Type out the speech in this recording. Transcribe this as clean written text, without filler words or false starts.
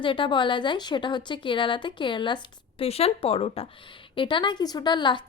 যেটা বলা যায় সেটা হচ্ছে কেরালাতে কেরালা স্পেশাল পরোটা। এটা না কিছুটা।